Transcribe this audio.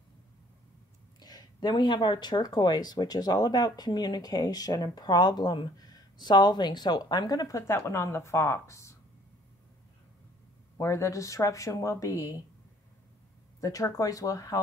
Then we have our turquoise, which is all about communication and problem solving. So I'm going to put that one on the fox, where the disruption will be. The turquoise will help.